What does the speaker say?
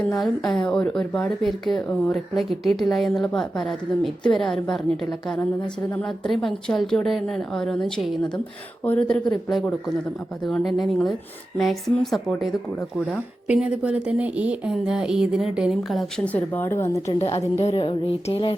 എന്നാലും ഒരുപാട് പേർക്ക് റിപ്ലൈ കിട്ടിയിട്ടില്ല എന്നുള്ള പരാതിയൊന്നും ഇതുവരെ ആരും പറഞ്ഞിട്ടില്ല. കാരണം എന്താണെന്ന് വെച്ചാൽ നമ്മൾ അത്രയും പങ്ക്ച്വാലിറ്റിയോടെയാണ് ഓരോന്നും ചെയ്യുന്നതും ഓരോരുത്തർക്ക് റിപ്ലൈ കൊടുക്കുന്നതും. അപ്പോൾ അതുകൊണ്ട് തന്നെ നിങ്ങൾ മാക്സിമം സപ്പോർട്ട് ചെയ്ത് കൂടെ കൂടാ. പിന്നെ അതുപോലെ തന്നെ ഈ ഈദിന് ഡെനിം കളക്ഷൻസ് ഒരുപാട് വന്നിട്ടുണ്ട്. അതിന്റെ ഒരു ഡീറ്റെയിൽ.